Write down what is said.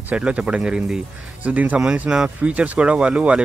వెబ్సైట్లో చెప్పడం జరిగింది. సో దీనికి సంబంధించిన ఫీచర్స్ కూడా వాళ్ళు వాళ్ళ